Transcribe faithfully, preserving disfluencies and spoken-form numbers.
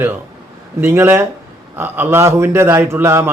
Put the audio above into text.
നിങ്ങളെ അള്ളാഹുവിന്റെതായിട്ടുള്ള ആ.